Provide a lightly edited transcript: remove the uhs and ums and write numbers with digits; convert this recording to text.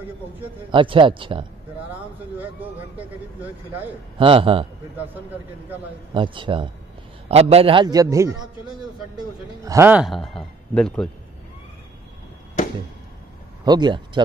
पहुंचे थे। अच्छा अच्छा। फिर आराम से जो है 2 घंटे करीब जो है खिलाए। हाँ हाँ। फिर दर्शन करके निकल आए। अच्छा, अब बहरहाल जब भी आप चलेंगे तो संडे को चलेंगे। हाँ हाँ हाँ बिल्कुल। हो गया चल।